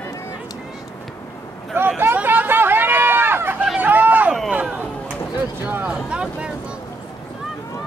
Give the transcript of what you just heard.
Go, go, go, go, Hannah! Go! Good job. That was better.